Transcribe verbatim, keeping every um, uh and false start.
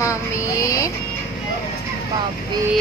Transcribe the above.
Mami, Papi.